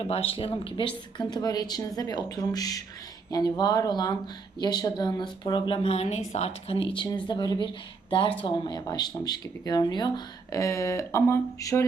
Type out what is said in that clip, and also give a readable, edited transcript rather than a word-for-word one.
Başlayalım ki bir sıkıntı böyle içinizde bir oturmuş. Yani var olan yaşadığınız problem her neyse artık hani içinizde böyle bir dert olmaya başlamış gibi görünüyor. Ama şöyle.